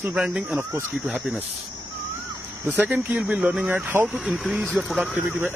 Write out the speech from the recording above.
Branding and of course key to happiness. The second key will be learning at how to increase your productivity by